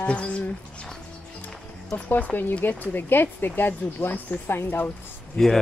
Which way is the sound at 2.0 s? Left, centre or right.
Left.